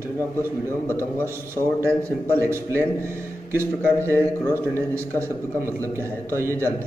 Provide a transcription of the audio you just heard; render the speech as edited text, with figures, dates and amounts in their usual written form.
मैं आपको इस वीडियो में बताऊंगा short and simple explain किस प्रकार है क्रॉस ड्रेनेज, इसका शब्द का मतलब क्या है। तो आइए जानते हैं।